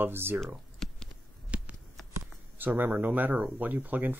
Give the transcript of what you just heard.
0. So remember, no matter what you plug in